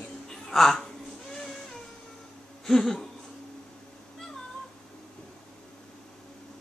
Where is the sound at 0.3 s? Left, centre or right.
Centre.